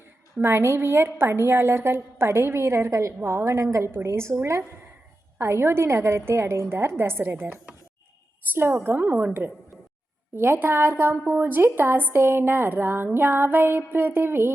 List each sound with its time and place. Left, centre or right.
0.4 s a woman's voice: right